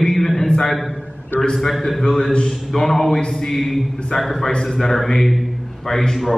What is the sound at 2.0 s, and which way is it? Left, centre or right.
A man's voice, centre.